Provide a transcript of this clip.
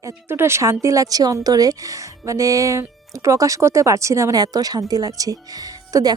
এতটা শান্তি লাগছে অন্তরে, মানে প্রকাশ করতে পারছি না, মানে এত শান্তি লাগছে। তো দেখো।